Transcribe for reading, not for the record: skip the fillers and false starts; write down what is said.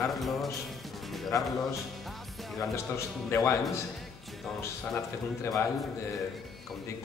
Millorar-los, i durant aquests 10 anys, doncs, s'ha anat fent un treball de, com dic,